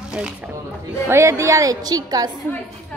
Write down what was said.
Exacto. Hoy es día de chicas.